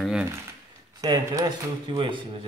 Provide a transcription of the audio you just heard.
Senti, adesso tutti questi mi